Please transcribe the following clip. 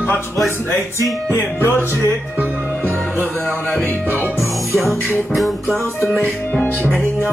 Population ATM, your chick. What's that on that beat? Your chick come close to me. She ain't.